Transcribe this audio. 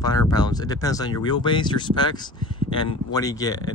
500 pounds. It depends on your wheelbase, your specs, and what do you get.